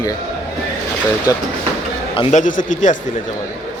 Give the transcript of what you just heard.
आता ह्याच्यात अंदाजे किती असतील याच्यामध्ये?